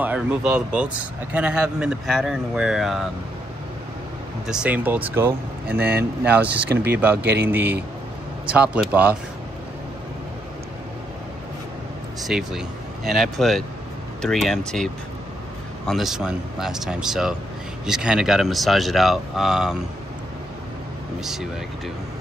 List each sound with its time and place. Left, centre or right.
0.0 s speech: centre
4.5 s speech: centre
5.8 s speech: right
6.2 s speech: centre
6.7 s speech: right
7.2 s a man's voice: centre
12.3 s speech: centre
15.9 s speech: centre
21.2 s speech: centre